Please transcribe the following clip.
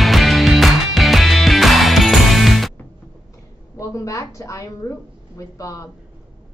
Welcome back to I Am Root with Bob.